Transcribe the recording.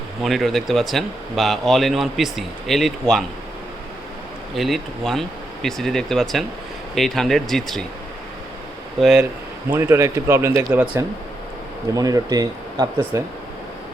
Monitor দেখতে পাচ্ছেন বা all in one PC Elite One, Elite One PCD দেখতে পাচ্ছেন 800 G3। তো এর মনিটরে একটি প্রবলেম দেখতে পাচ্ছেন যে মনিটরটি কাঁপতেছে।